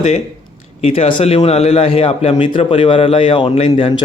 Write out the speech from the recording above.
इथे असं लिहून आलेलं आहे, आपल्या मित्रपरिवाराला या ऑनलाईन ध्यान.